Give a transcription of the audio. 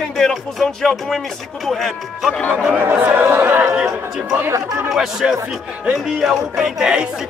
Entenderam a fusão de algum MC com do rap. Só que meu mano, você é moleque, te falo que tu não é chefe. Ele é o Ben 10.